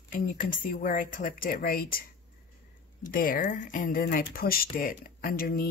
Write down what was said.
And you can see where I clipped it right there, and then I pushed it underneath.